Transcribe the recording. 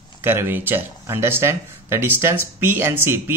curvature. Understand? The distance P and C, P